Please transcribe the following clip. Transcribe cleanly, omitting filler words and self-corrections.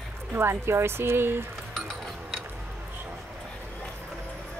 You want your sili?